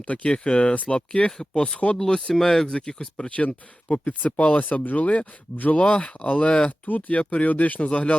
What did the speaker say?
Таких слабких, посходило сімейок, з якихось причин попідсипалася бджола, але тут я періодично заглядаю.